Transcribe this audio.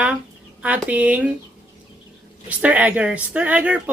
Ating Stir Egger. Stir Egger po.